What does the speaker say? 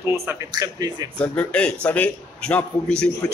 Ça fait très plaisir. Hey, vous savez, je vais improviser une petite.